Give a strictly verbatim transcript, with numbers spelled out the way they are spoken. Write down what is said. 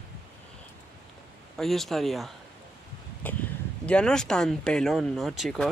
Ahí estaría. Ya no es tan pelón, ¿no, chicos?